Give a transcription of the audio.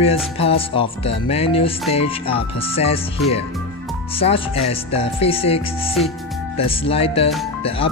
Various parts of the menu stage are possessed here, such as the physics seat, the slider, the